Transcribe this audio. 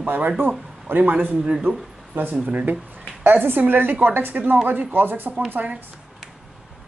Pi by 2 और ये minus infinity to plus infinity. ऐसे similarly cot x कितना होगा जी, cos x upon sine x।